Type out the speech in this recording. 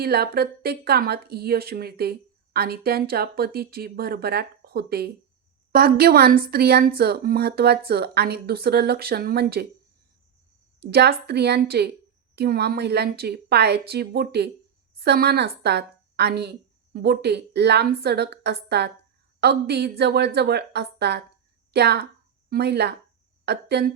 तिला प्रत्येक कामात यश मिळते आणि त्यांच्या पतीची भरभराट होते. भाग्यवान स्त्रियांचं महत्त्वाचं आणि दुसरं लक्षण म्हणजे ज्या स्त्रियांचे किंवा महिलांची पायाची बोटे समान असतात आणि बोटे लांब सडक असतात, अगदी जवळजवळ असतात, त्या महिला अत्यंत.